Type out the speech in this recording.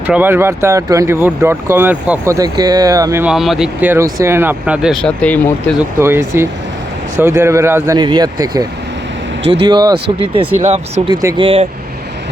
প্রবাস বার্তা 24.com-এর পক্ষ থেকে আমি মোহাম্মদ ইখতিয়ার হোসেন আপনাদের সাথে এই মুহূর্তে যুক্ত হয়েছি সৌদি আরবের রাজধানী রিয়াদ থেকে। যদিও ছুটিতে ছিলাম, ছুটি থেকে।